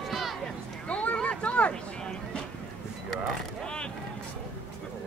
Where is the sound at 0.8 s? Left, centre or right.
Left.